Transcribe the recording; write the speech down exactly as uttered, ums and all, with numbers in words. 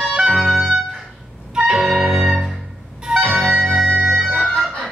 (no speech)